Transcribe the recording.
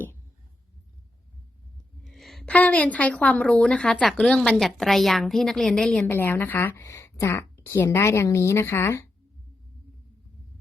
ถ้านักเรียนใช้ความรู้นะคะ จากเรื่องบัญญัติไตรยางศ์ที่นักเรียนได้เรียนไปแล้วนะคะ จะเขียนได้ดังนี้นะคะ